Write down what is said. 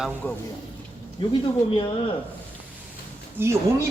나온 거고요. 여기도 보면 이 옹이.